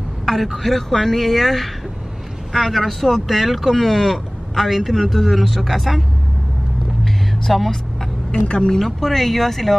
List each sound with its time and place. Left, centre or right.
0.2 s speech: centre
7.1 s vehicle: centre
8.5 s speech: centre
8.8 s speech: centre